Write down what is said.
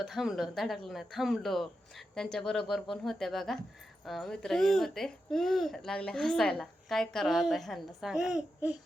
थांबलो, धडकलं नाही, थांबलो. त्यांच्या बरोबर पण होते बघा, मित्र हे होते, लागले हसायला. काय करावं आता ह्यांना सांगा.